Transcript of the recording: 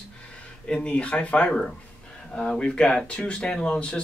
In the hi-fi room, we've got two standalone systems.